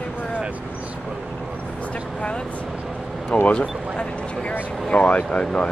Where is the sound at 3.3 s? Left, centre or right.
Left.